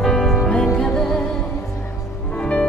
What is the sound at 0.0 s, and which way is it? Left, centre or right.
Music, centre.